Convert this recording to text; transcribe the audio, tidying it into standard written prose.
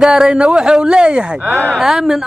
Gaarayna wuxuu leeyahay aamin.